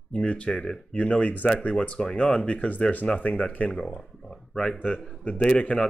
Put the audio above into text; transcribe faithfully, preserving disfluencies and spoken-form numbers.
mutated, you know exactly what's going on because there's nothing that can go on, right? The, the data cannot